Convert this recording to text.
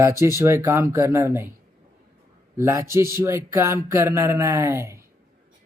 लाचेशिवाय काम करणार नाही, लाचेशिवाय काम करणार नाही.